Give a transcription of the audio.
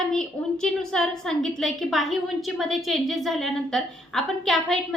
मी उंचीनुसार सांगितलंय की बाही उंचीमध्ये चेंजेस झाल्यानंतर आपण कॅप हाईटमध्ये.